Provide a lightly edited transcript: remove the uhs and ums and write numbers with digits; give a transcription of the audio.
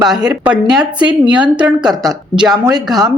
बाहेर पडण्याचे नियंत्रण करतात, ज्यामुळे घाम.